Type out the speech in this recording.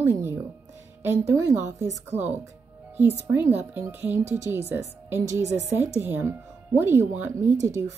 You. And throwing off his cloak, he sprang up and came to Jesus. And Jesus said to him, "What do you want me to do